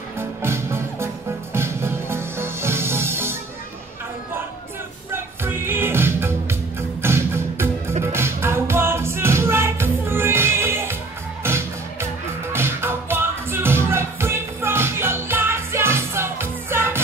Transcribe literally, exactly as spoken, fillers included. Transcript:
I want to break free. I want to break free. I want to break free from your lies. You're so self.